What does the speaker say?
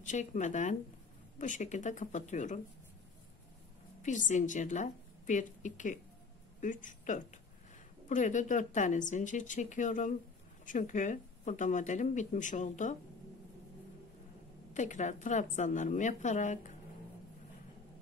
Çekmeden bu şekilde kapatıyorum. Bir zincirle 1 2 3 4. Buraya da 4 tane zincir çekiyorum. Çünkü burada modelim bitmiş oldu. Tekrar trabzanlarımı yaparak.